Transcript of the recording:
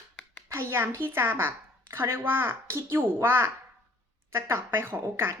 พยายามที่จะแบบเขาเรียกว่าคิดอยู่ว่า จะกลับไปขอโอกาส